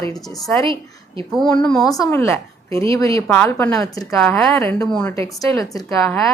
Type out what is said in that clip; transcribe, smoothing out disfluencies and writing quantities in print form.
மாறிடுச்சு. சரி, இப்போவும் ஒன்றும் மோசம் இல்லை. பெரிய பெரிய பால் பண்ணை வச்சுருக்காக, 2-3 டெக்ஸ்டைல் வச்சுருக்காக.